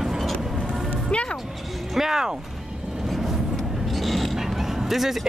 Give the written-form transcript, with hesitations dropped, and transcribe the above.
Meow. Meow. This is